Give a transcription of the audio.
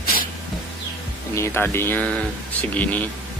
Ini tadinya segini.